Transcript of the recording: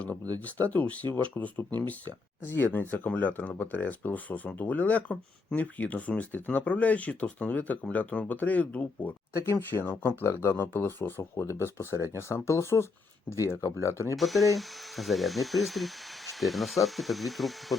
Можна буде дістати у всі важкодоступні місця. З'єднується акумуляторна батарея з пилососом доволі легко, необхідно сумістити направляючі та встановити акумуляторну батарею до упору. Таким чином, в комплект даного пилососа входить безпосередньо сам пилосос, дві акумуляторні батареї, зарядний пристрій, 4 насадки та дві трубки.